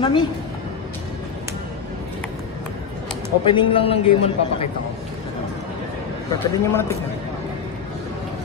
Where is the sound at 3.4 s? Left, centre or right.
Centre.